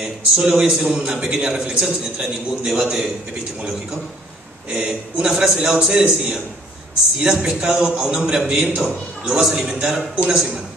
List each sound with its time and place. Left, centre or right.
0.0 s a man's voice: centre
4.7 s a man's voice: centre
5.8 s a man's voice: centre
7.2 s a man's voice: centre